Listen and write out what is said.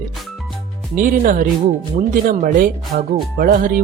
ನೀರಿನ ಹರಿವು ಮುಂದಿನ ಮಳೆ ಹಾಗೂ ಒಳಹರಿವು.